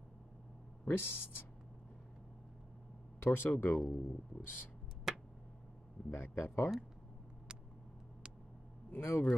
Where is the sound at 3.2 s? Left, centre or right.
Left.